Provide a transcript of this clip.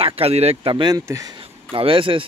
Ataca directamente. A veces.